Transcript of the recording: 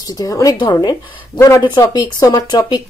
হয় অনেক ধরনের, গোনাডোট্রপিক, সোমাট্রপিক।